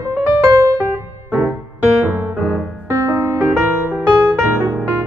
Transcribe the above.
(no speech)